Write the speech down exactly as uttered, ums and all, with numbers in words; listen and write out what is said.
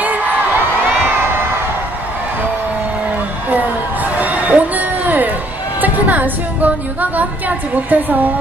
네. 오늘 특히나 아쉬운 건 유나가 함께하지 못해서.